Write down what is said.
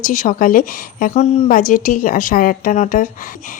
সকালে, এখন বাজে ঠিক 8:30 9টার।